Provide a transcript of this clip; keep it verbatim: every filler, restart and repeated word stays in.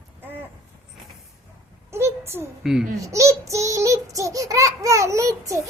Litchi. Hmm. Litchi, litchi, red red litchi.